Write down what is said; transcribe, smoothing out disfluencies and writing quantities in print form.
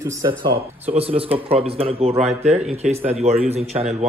To set up. So oscilloscope probe is going to go right there in case that you are using channel 1.